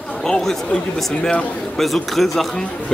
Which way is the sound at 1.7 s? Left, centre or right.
Centre.